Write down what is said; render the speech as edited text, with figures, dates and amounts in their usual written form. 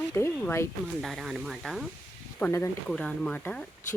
అయితే వైట్ మందార అనమాట, పొన్నగంటి కూర అనమాట.